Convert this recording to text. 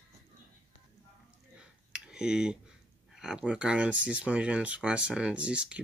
E apre 46, mwen jwenn 70 ki.